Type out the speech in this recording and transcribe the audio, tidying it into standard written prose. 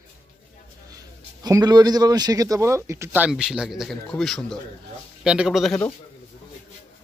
Home delivery নিতে পারবেন, সেক্ষেত্রে আপনার একটু টাইম বেশি লাগে। দেখেন খুবই সুন্দর প্যান্টের কাপড় দেখা দাও।